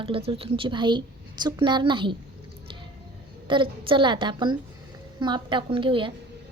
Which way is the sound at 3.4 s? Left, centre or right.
Centre.